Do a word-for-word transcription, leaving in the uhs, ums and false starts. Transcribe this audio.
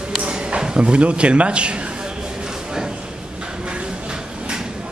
Bruno, quel match!